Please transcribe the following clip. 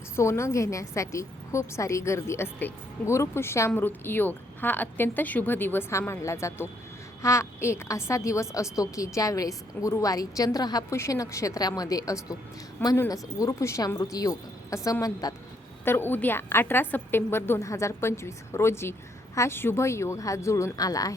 सोनं घेण्यासाठी खूप सारी गर्दी असते. गुरुपुष्यामृत योग हा अत्यंत शुभ दिवस हा मानला जातो. हा एक असा दिवस असतो की ज्यावेळेस गुरुवारी चंद्र हा पुष्य नक्षत्रामध्ये असतो, म्हणूनच गुरुपुष्यामृत योग असं म्हणतात. तर उद्या 18 सप्टेंबर 2025 रोजी हा शुभ योग हा जुळून आला आहे.